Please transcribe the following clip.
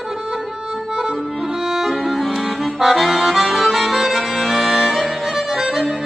(no speech)